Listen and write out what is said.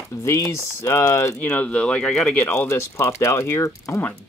These, you know, like, I got to get all this popped out here. Oh my